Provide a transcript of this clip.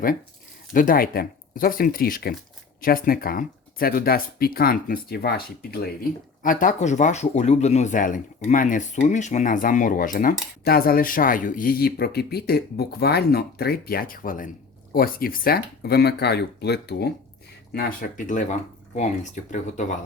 Додайте зовсім трішки часника, це додасть пікантності вашій підливі, а також вашу улюблену зелень. В мене суміш, вона заморожена, та залишаю її прокипіти буквально 3-5 хвилин. Ось і все. Вимикаю плиту. Наша підлива повністю приготувала.